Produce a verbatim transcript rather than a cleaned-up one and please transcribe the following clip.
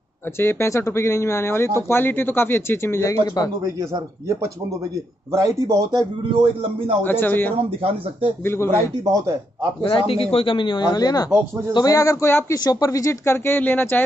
अच्छा, ये पैंसठ रुपए की रेंज में आने वाली, तो क्वालिटी तो काफी अच्छी अच्छी मिल जाएगी इनके पास। पचपन रुपए की है सर, ये पचपन रुपए की। वैरायटी बहुत है, वीडियो एक लंबी ना हो जाए इस चक्कर अच्छा भैया, में हम दिखा नहीं सकते, बिल्कुल भैया, वैरायटी बहुत है आपके सामने। वैरायटी की कोई कमी नहीं होने वाली है हाँ जी हाँ जी, ना। बॉक्स में जैसे सेंट। तो भैया अगर कोई आपकी शॉप पर विजिट करके लेना चाहे।